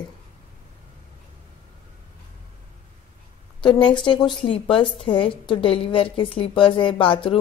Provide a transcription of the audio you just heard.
तो next day कुछ slippers थे, तो डेली वेयर के स्लीपर्स है, बाथरूम।